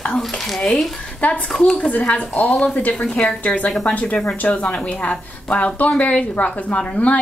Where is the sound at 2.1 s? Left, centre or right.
Left.